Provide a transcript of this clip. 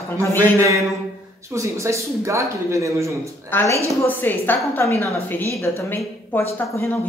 No veneno. Tipo assim, você vai sugar aquele veneno junto. Além de você estar contaminando a ferida, também pode estar correndo o